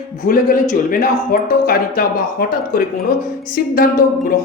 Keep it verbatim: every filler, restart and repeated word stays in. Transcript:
ভুলে গেলে চলবে না। হঠকারিতা বা হঠাৎ করে কোনো সিদ্ধান্ত গ্রহণ।